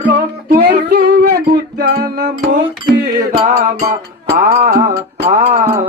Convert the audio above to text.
ತೋರಿಸುವೆ ಮುತ್ತನ ಮುಕ್ತಿಧಾಮ. ಆ ಆ.